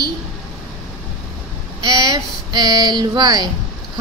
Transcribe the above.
FLY.